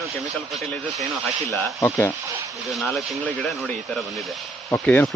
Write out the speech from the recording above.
Chemical fertilisers ಏನು ಹಾಕಿಲ್ಲ. ಇದು 4 ತಿಂಗಳ ಗಿಡ ನೋಡಿ, ಈ ತರ ಬಂದಿದೆ. ಓಕೆ, ಏನು?